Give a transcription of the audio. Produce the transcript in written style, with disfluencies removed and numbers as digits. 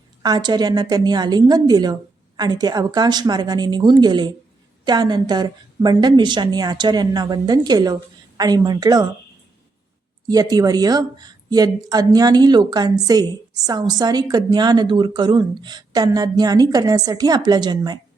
आचार्यांना त्यांनी आलिंगन दिलं आणि ते अवकाश मार्गाने निघून गेले. त्यानंतर मंडन मिश्रांनी आचार्यांना वंदन केलं आणि म्हटलं, यतिवर्य, अज्ञानी लोकांचे सांसारिक ज्ञान दूर करून त्यांना ज्ञानी करण्यासाठी आपला जन्म आहे.